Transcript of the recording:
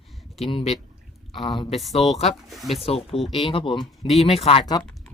กินเบ็ด เบ็ดโซครับ เบ็ดโซผูกเองครับผม ดีไม่ขาดครับ